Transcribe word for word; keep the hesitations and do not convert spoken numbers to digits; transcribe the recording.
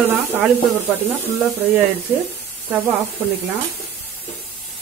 தான் காலிஃப்ளவர் பார்த்திங்கன்னா ஃபுல்லாக ஃப்ரை ஆயிடுச்சு. ஸ்டவ்வை ஆஃப் பண்ணிக்கலாம்.